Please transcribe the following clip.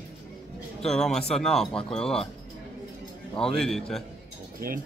To je vama sad naopako, jel da? Ali vidite.